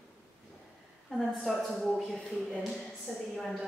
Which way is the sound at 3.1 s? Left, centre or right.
Centre.